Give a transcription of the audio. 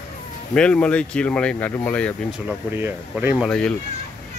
மேல்மலை, கீழ்மலை, நடுமலை அப்படின்னு சொல்லக்கூடிய கொடைமலையில்.